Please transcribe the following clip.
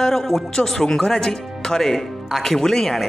ଉଚ୍ଚ ଶୃଙ୍ଖରାଜି ଥରେ ଆଖି ବୁଲେଇ ଆଣେ।